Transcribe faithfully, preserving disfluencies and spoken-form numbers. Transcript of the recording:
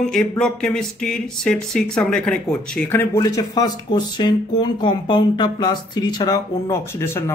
এ block কেমিস্ট্রির set six আমরা এখানে করছি। এখানে বলেছে ফার্স্ট কোশ্চেন, কোন কম্পাউন্ডটা প্লাস থ্রি ছাড়া অন্য অক্সিডেশন।